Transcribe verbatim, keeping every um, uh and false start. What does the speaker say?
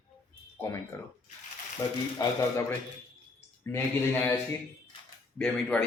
Comment કરો. બાકી આવતા આવતા આપણે મેગી લઈને આવ્યા છીએ બે મિનિટવાળી.